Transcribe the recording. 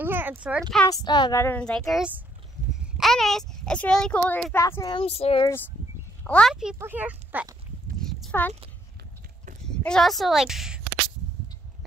Here, it's sort of past Veterans Acres. Anyways, it's really cool. There's bathrooms. There's a lot of people here, but it's fun. There's also like